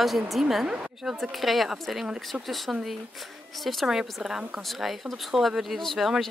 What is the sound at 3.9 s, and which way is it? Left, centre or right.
Speech, centre.